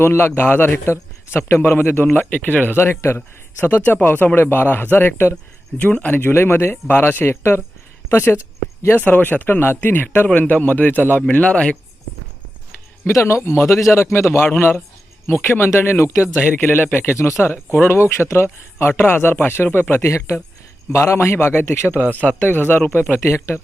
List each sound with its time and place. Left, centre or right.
0.0 s speech: left
0.9 s speech: left
2.7 s speech: left
5.8 s speech: left
6.1 s speech: left
9.0 s speech: left
11.3 s speech: left
13.1 s a man's voice: left
16.4 s speech: left
20.1 s a man's voice: left
22.4 s speech: left
23.1 s a man's voice: left